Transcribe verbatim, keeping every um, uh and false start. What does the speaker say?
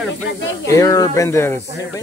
Airbenders.